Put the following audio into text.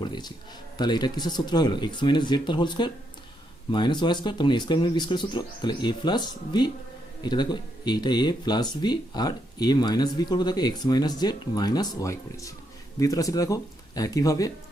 করে দিয়েছি। তাহলে এটা কিসের সূত্র হলো? X minus Z তার whole square minus Y square, তার মানে এ square minus B square সূত্র। তাহলে এ প্লাস বি, এটা দেখো, এইটা এ প্লাস বি আর এ মাইনাস বি করবো। দেখো, x minus z minus y করেছি। দ্বিতীয় রাশিটা দেখো, একইভাবে।